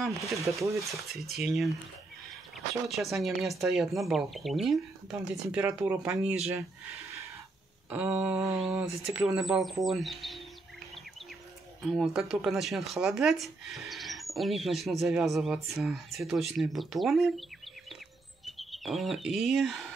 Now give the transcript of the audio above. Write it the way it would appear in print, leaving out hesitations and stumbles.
Будет готовиться к цветению. Вот сейчас они у меня стоят на балконе, там, где температура пониже. Застекленный балкон. Вот, как только начнет холодать, у них начнут завязываться цветочные бутоны. И